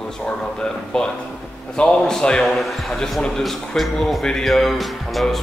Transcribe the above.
Sorry about that, but that's all I want to say on it. I just want to do this quick little video. I know it's